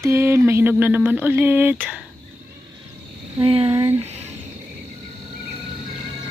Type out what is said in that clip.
Din, mahinog na naman ulit. Ayan.